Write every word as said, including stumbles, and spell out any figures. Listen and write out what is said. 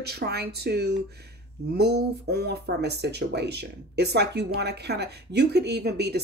Trying to move on from a situation. It's like you want to kind of, you could even be